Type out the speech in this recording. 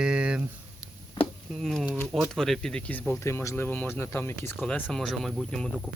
Ну, отвори під якісь болти, можливо, можна там якісь колеса, може, в майбутньому докупити.